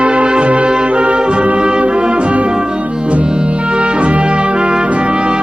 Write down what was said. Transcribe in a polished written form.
(no speech)